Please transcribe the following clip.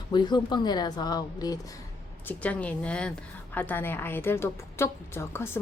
물이 흠뻑 내려서 우리 직장에 있는 화단의 아이들도 북적북적 컸으면.